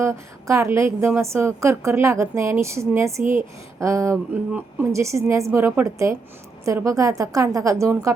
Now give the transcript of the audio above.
कारलं एकदम असं करकर लागत नाही आणि शिजण्यासही म्हणजे शिजण्यास बरं पडतं आहे. तर बघा आता कांदा दोन काप.